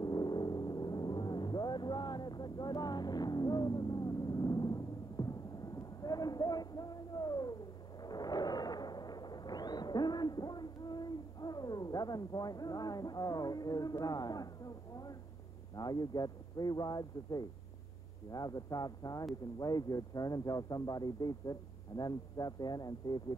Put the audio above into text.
Good run. It's a good run. 7.90. 7.90. 7.90 is the time. Now you get 3 rides apiece. If you have the top time, you can waive your turn until somebody beats it, and then step in and see if you